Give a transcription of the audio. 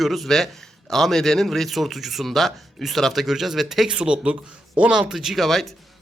Ve AMD'nin Wraith soğutucusunu da üst tarafta göreceğiz ve tek slotluk 16 GB.